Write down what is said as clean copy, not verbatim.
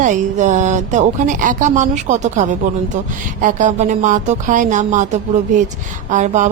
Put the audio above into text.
তা ওখানে একা মানুষ কত খাবে বলুন তো? একা মানে মা তো খায় না, মা তো পুরো ভেজ, আর বাবা।